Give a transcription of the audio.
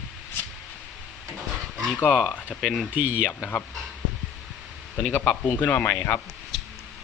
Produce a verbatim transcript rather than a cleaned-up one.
อันนี้ก็จะเป็นที่เหยียบนะครับ ตัวนี้ก็ปรับปรุงขึ้นมาใหม่ครับ